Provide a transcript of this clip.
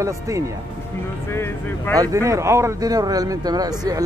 Palestina. No sé ese país. El dinero, ahora el dinero realmente, mira, sí.